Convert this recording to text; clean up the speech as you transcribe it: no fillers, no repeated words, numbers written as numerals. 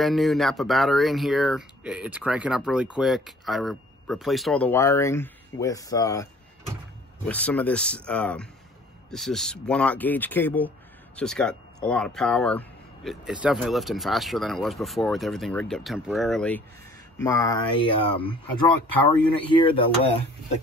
Brand new Napa battery in here. It's cranking up really quick. I replaced all the wiring with some of this. This is 1/0 gauge cable, so it's got a lot of power. It's definitely lifting faster than it was before with everything rigged up temporarily. My hydraulic power unit here, the